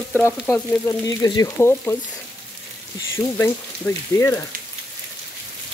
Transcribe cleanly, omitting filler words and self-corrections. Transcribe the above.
Troca com as minhas amigas de roupas. Que chuva, hein? Doideira.